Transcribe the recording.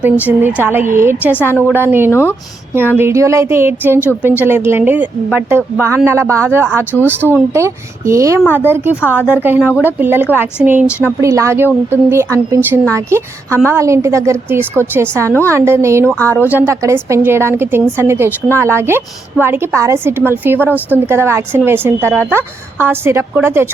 అనిపించింది. చాలా ఏడ్చేసాను కూడా నేను. వీడియోలో అయితే ఏడ్చేని చూపించలేదులేండి, బట్ వాడిని అలా బాధ చూస్తూ ఉంటే ఏ మదర్కి ఫాదర్కి అయినా కూడా పిల్లలకి వ్యాక్సిన్ వేయించినప్పుడు ఇలాగే ఉంటుంది అనిపించింది నాకు. అమ్మ వాళ్ళ ఇంటి దగ్గరికి తీసుకొచ్చేసాను. అండ్ నేను ఆ రోజంతా అక్కడే స్పెండ్ చేయడానికి థింగ్స్ అన్నీ తెచ్చుకున్నా. అలాగే వాడికి పారాసిటమాల్ ఫీవర్ వస్తుంది కదా వ్యాక్సిన్ వేసిన తర్వాత, ఆ సిరప్ కూడా తెచ్చుకున్నాను.